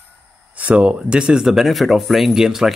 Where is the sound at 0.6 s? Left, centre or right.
Right.